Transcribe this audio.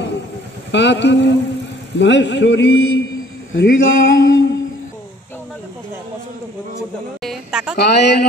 পাতু Maheshwari Hridoy. কায়েন।